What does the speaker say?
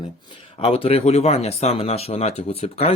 А от регулювання саме нашого натягу ципка.